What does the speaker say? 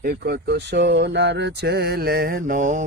এ কত সোনার ছেলে।